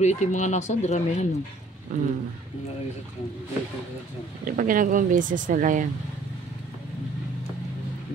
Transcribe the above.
Ito yung mga nasa dramihan, no? Di ba ginagawang business nila yan?